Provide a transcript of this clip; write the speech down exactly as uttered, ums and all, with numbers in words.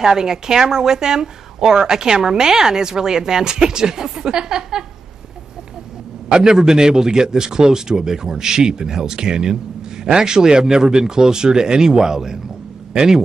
Having a camera with him or a cameraman is really advantageous. I've never been able to get this close to a bighorn sheep in Hell's Canyon. Actually, I've never been closer to any wild animal, anywhere.